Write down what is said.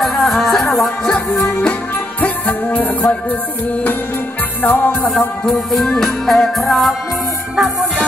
ระวังให้ดี เธอคอยดูสิ น้องก็ต้องถูกตีแต่คราวนี้นักคน